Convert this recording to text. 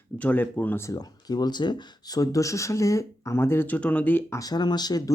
জলে পূর্ণ ছিল। কি বলছে? 1400 সালে আমাদের ছোট নদী আষাঢ় মাসে।